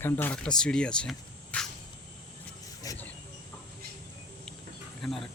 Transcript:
এখানটা আর একটা সিঁড়ি আছে, এই যে এখানে আর।